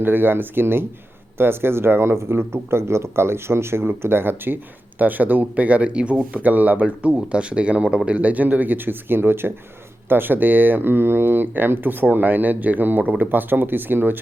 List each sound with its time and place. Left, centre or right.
0.0 s speech: right